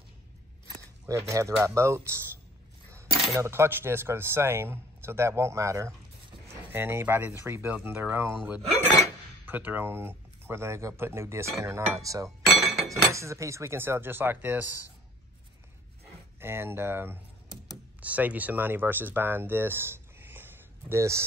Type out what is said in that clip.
We have to have the right bolts. You know, the clutch discs are the same, so that won't matter. And anybody that's rebuilding their own would put their own, whether they go put new disc in or not. So this is a piece we can sell just like this and save you some money versus buying this, this.